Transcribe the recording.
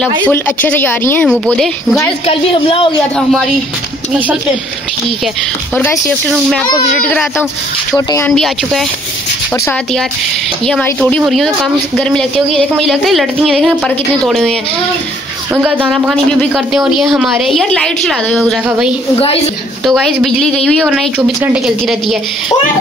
Full अच्छे से जा रही हैं वो पौधे। गाइस कल भी हमला हो गया था हमारी फसल पे। ठीक है। और guys safety room में आपको विजिट कराता हूँ। छोटे यान भी आ चुका है और साथ यार ये हमारी थोड़ी मुर्गियों तो कम गर्मी लगती होगी। देखो मुझे लगता है लड़ती हैं, देखें पर कितने तोड़े हुए हैं। उनका दाना पानी भी करते हैं। और ये हमारे यार लाइट चला दो हुज़ैफा भाई। गाइस तो गाइस बिजली गई हुई है वरना ये 24 घंटे चलती रहती है।